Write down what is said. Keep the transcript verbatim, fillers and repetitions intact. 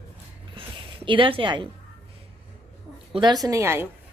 इधर से आई हूँ, उधर से नहीं आई हूँ।